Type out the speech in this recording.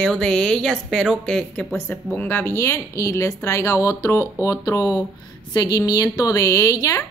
De ella. Espero que pues se ponga bien y les traiga otro seguimiento de ella.